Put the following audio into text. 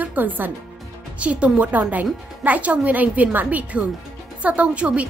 Chút cơn giận. Chỉ tung một đòn đánh, đã cho Nguyên Anh viên mãn bị thương. Sở tông chủ bị.